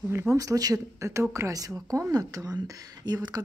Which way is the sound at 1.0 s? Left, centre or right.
Right.